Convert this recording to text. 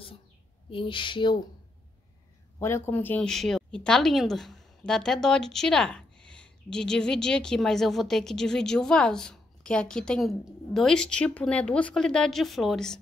Encheu. Olha como que encheu. E tá lindo. Dá até dó de tirar. De dividir aqui, mas eu vou ter que dividir o vaso. Porque aqui tem dois tipos, né? Duas qualidades de flores.